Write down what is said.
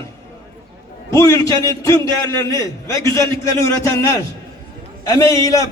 Bu ülkenin tüm değerlerini ve güzelliklerini üretenler, emeğiyle.